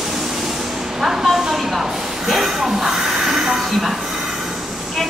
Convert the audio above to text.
3番乗り場を電車が通過します。危険。